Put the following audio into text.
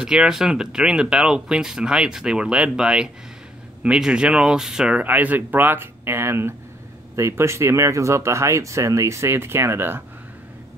Garrison, but during the Battle of Queenston Heights, they were led by Major General Sir Isaac Brock, and they pushed the Americans off the heights and they saved Canada.